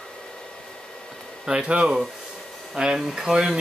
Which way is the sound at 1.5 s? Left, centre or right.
Right.